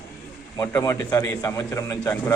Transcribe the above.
మొట్టమొదటిసారి ఈ సంవత్సరం నుంచి.